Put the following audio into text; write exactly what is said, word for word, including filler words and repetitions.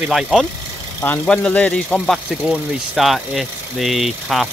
Light on, and when the lady's gone back to go and restart it, the car